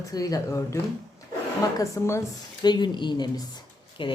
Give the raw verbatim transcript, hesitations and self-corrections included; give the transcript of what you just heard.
Tığıyla ördüm. Makasımız ve yün iğnemiz.